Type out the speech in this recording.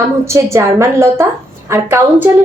হচ্ছে জার্মান লতা। আর কাউন চালের।